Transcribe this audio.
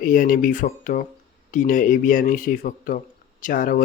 ए आणि बी फक्त, 3 आहे ए बी आणि सी फक्त, 4.